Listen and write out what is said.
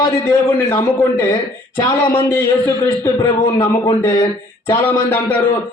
దేవుణ్ణి నమ్ముకుంటే, చాలా మంది యేసుక్రీస్తు ప్రభువుని నమ్ముకుంటే చాలా మంది అంటారు,